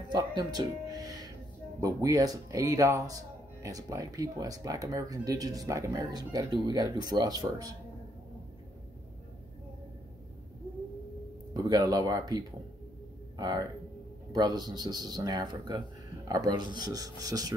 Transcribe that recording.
Fuck them too. But we as ADOS, as black people, as black Americans, indigenous black Americans, we got to do what we got to do for us first. But we got to love our people, our brothers and sisters in Africa, our brothers and sisters.